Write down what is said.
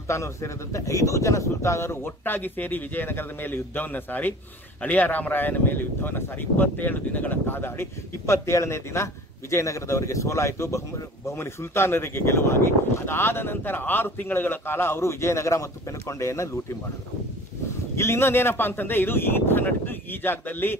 ಸುಲ್ತಾನರು ಸೇರಿದಂತೆ 5 ಜನ ಸುಲ್ತಾನರು ಒಟ್ಟಾಗಿ ಸೇರಿ ವಿಜಯನಗರದ ಮೇಲೆ ಯುದ್ಧವನ್ನು ಸಾರಿ, ಅಳಿಯ ರಾಮರಾಯನ ಮೇಲೆ ಯುದ್ಧವನ್ನು ಸಾರಿ 27 ದಿನಗಳ ಕಾದಾಡಿ 27ನೇ ದಿನ ವಿಜಯನಗರದವರಿಗೆ ಸೋಲಾಯಿತು, ಬಹುಮನಿ ಸುಲ್ತಾನರಿಗೆ ಗೆಲುವಾಗಿ. ಅದಾದ ನಂತರ 6 ತಿಂಗಳುಗಳ ಕಾಲ ಅವರು ವಿಜಯನಗರ ಮತ್ತು ಪೆನುಕೊಂಡೆಯನ್ನು ಲೂಟಿ ಮಾಡಿದ್ರು. ಇಲ್ಲಿ ಇನ್ನೊಂದೇನಪ್ಪಾ ಅಂತಂದ್ರೆ, ಇದು ಈ ಯುದ್ಧ ನಡೆದು ಈ ಜಾಗದಲ್ಲಿ.